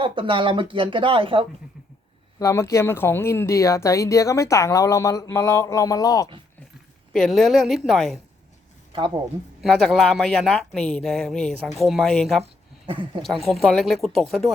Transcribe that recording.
อบตำนานรามเกียรติ์ก็ได้ครับ รามเกียรติ์มันของอินเดีย แต่อินเดียก็ไม่ต่างเรามาลอก เปลี่ยนเรื่องนิดหน่อย ครับผม มาจากรามายณะนี่นะนี่สังคมมาเองครับ สังคมตอนเล็กๆกูตกซะด้วย